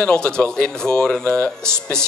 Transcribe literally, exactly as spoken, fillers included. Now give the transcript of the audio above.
Zijn altijd wel in voor een uh, speciaal.